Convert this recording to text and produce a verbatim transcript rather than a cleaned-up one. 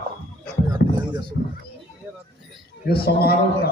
यो समारोहका।